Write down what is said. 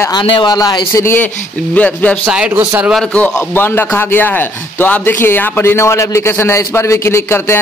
आने वाला है, इसीलिए वेबसाइट को, सर्वर को बंद रखा गया है। तो आप देखिए यहाँ पर रिन्यूअल एप्लीकेशन है, इस पर भी क्लिक करते हैं।